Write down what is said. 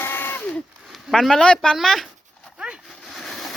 ปั่นมาเลย ปั่นมา